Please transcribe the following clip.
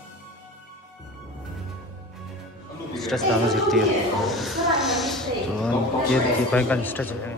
Stretch dan a zirtir chuan ke pahin kan stretch.